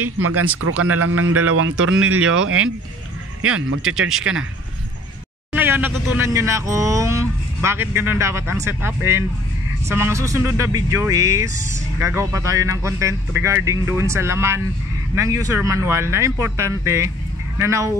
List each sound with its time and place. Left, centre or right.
0.2 s speech: right
5.5 s speech: centre